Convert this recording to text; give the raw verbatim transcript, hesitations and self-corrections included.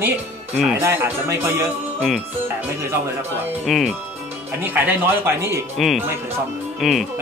นี้ขายได้อาจจะไม่ค่อยเยอะ อืม แต่ไม่เคยซ่อมเลยสักตัว อืม อันนี้ขายได้น้อยกว่านี้อีก อืม ไม่เคยซ่อมเลย อืม